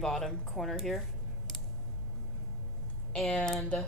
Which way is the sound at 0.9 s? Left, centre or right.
Centre.